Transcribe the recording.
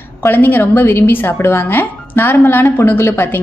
குழந்தைங்க ரொம்ப விரும்பி சாப்பிடுவாங்க. நார்மலான புனுகுலு பார்த்தீங்கன்னா.